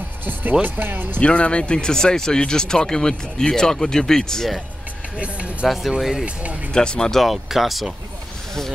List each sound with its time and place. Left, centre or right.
0.2 s speech: right
1.2 s speech: left
5.2 s speech: right
5.7 s speech: centre
6.7 s speech: centre
7.2 s speech: centre